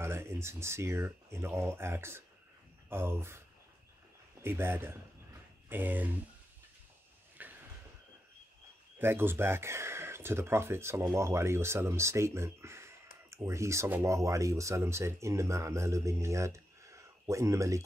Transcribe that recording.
And sincere in all acts of ibadah. And that goes back to the Prophet sallallahu alaihi wasallam statement where he sallallahu alaihi wasallam said, "Innama a'malu binniyat wa innama.